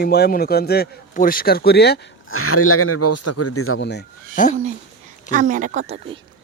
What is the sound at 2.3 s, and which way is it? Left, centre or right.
Speech, left.